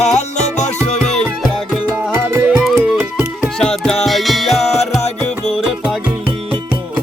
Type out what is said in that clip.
ভালোবাসো এই পাগলা রে, সাজাইয়া রাখবো রে পাগলি।